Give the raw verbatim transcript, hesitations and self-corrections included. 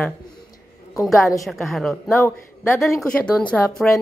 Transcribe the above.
Kung gaano siya kaharot. Now, dadalhin ko siya doon sa friend.